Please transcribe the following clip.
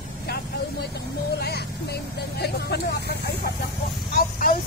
ចាប់ឪមួយទាំងមូលហើយអាក្មេងមិនដឹងអី ប្រពន្ធអត់ដឹងអីគាត់ចង់អោបឪ។